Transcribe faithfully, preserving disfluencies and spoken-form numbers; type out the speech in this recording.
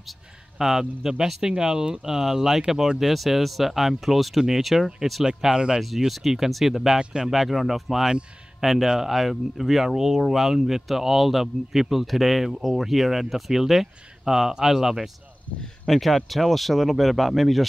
Uh, the best thing I uh, like about this is uh, I'm close to nature. It's like paradise. You, you can see the back uh, background of mine, and uh, I, we are overwhelmed with all the people today over here at the field day. Uh, I love it. Venkat, tell us a little bit about maybe just